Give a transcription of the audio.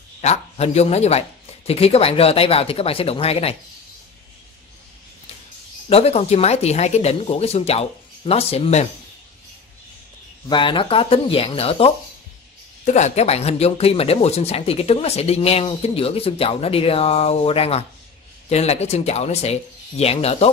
Đó, hình dung nó như vậy. Thì khi các bạn rờ tay vào thì các bạn sẽ đụng hai cái này. Đối với con chim mái thì hai cái đỉnh của cái xương chậu nó sẽ mềm và nó có tính dạng nở tốt. Tức là các bạn hình dung khi mà đến mùa sinh sản thì cái trứng nó sẽ đi ngang chính giữa cái xương chậu, nó đi ra ngoài. Cho nên là cái xương chậu nó sẽ dạng nở tốt.